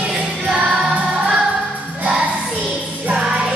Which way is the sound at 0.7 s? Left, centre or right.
Centre.